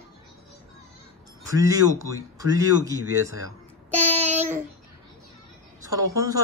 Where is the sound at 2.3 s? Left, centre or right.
Centre.